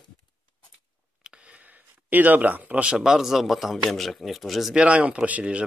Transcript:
I dobra, proszę bardzo, bo tam wiem, że niektórzy zbierają, prosili,